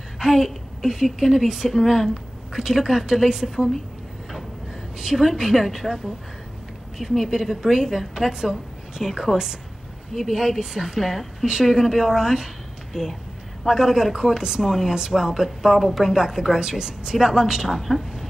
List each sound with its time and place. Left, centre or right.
0.2 s a woman's voice: centre
4.9 s a woman's voice: centre
13.7 s a woman's voice: centre
14.7 s a woman's voice: centre
15.0 s a woman's voice: centre
15.8 s a woman's voice: centre
16.2 s a woman's voice: centre
16.5 s a woman's voice: right
17.7 s a woman's voice: centre